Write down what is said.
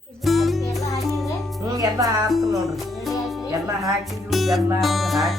ಎಲ್ಲ ಹಾಕಿದ್ರೆ? ಹ್ಞೂ, ಎಲ್ಲ ಆತು ನೋಡ್ರಿ. ರೆಡಿ ಆಯ್ತು. ಎಲ್ಲ ಹಾಕಿದ್ವಿ, ಬೆಲ್ಲ ಹಾಕಿ.